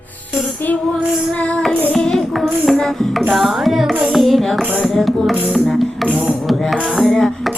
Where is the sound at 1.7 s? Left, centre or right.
Left.